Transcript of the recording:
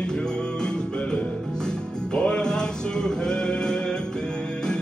Angels bells. Boy, I'm so happy.